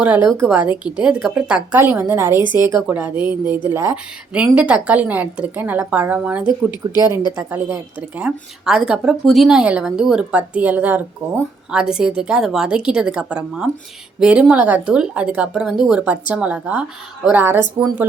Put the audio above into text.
ஓரளவுக்கு வதக்கிட்டு அதுக்கப்புறம் தக்காளி வந்து நிறைய சேர்க்கக்கூடாது இந்த இதில். 2 தக்காளி நான் எடுத்திருக்கேன். நல்லா பழமானது குட்டி குட்டியாக 2 தக்காளி தான் எடுத்திருக்கேன். அதுக்கப்புறம் புதினா இலை வந்து ஒரு 10 இலை தான் இருக்கும், அது சேர்த்துருக்கேன். அதை வதக்கிட்டதுக்கப்புறமா வெறும் மிளகாத்தூள், அதுக்கப்புறம் வந்து ஒரு பச்சை மிளகா, ஒரு அரை ஸ்பூன் போல்.